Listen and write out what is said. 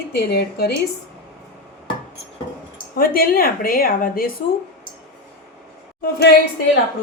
તેલ એડ કરીશ. હવે તેલને આપણે આવા દેશું. તો ફ્રેન્ડ્સ, તેલ આપણું